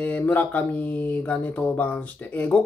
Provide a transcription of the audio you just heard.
村上がね、登板して、5